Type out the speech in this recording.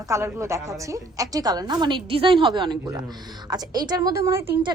কালারগুলো দেখাচ্ছি, একটি কালার না, মানে ডিজাইন হবে অনেকগুলো। আচ্ছা, এইটার মধ্যে মনে হয় তিনটা।